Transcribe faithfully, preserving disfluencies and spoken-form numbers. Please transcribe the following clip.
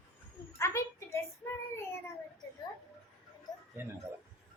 Abhi, press ಮಾಡಿದ್ರೆ ಏನಾಗುತ್ತದು ಅದು? ಏನಾಗಲ್ಲ.